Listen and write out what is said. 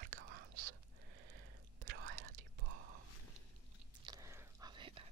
Marca Vans, però era tipo.